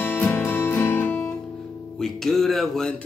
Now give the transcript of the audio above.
We could have went.